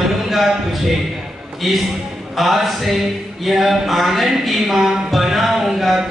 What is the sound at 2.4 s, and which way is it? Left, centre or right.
Speech, centre.